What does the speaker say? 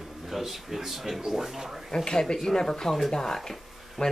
Because it's in court. Okay, but you never call me back.